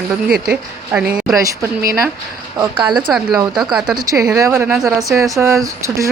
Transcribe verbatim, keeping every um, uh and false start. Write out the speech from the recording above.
मांडून घेते. आणि ब्रश पण मी ना कालच आणला होता, का तर चेहऱ्यावर ना जरासे असं छोटे.